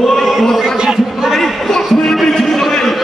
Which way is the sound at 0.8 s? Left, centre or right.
Centre.